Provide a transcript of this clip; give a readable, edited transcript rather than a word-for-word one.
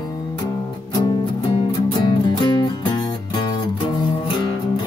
(no speech)